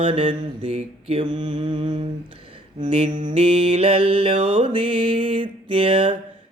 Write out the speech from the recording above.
ആനന്ദിക്കും. നിന്നിലല്ലോ നിത്യ.